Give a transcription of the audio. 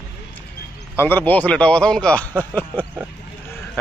अंदर बॉस लेटा हुआ था उनका।